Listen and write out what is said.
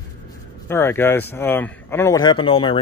All right, guys, I don't know what happened to all my